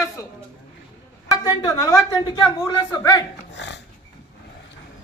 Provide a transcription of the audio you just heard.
48, 48ಕ್ಕೆ ಮೂರು ಲೆಸ್ಸು ಬೇಡ.